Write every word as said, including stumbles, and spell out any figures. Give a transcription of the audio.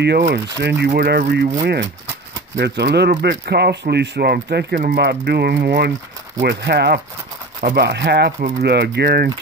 And send you whatever you win. That's a little bit costly, so I'm thinking about doing one with half, about half of the guarantee.